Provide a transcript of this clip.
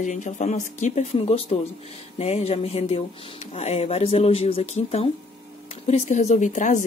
Gente, ela fala, nossa, que perfume gostoso, né? Já me rendeu vários elogios aqui, então, por isso que eu resolvi trazer.